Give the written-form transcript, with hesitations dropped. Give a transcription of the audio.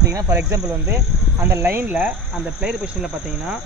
பார்த்தீங்கன்னா for example வந்து அந்த லைனில் அந்த பிளேயர் பொசிஷனில் பார்த்தீங்கன்னா.